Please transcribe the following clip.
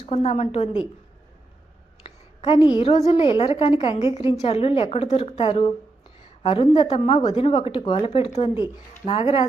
ఉంచుకుందామంటోంది. కానీ ఈ రోజుల్లో ఇల్లరికానికి అంగీకరించే అల్లుళ్ళు ఎక్కడ దొరుకుతారు? అరుంధతమ్మ వదిన ఒకటి గోల పెడుతోంది. నాగరాజు.